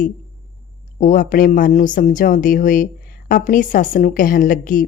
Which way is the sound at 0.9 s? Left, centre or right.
Left.